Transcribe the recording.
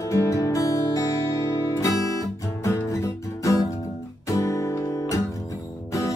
(no speech)